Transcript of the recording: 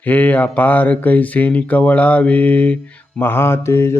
हे अपार कैसे निकवळावे. महातेज.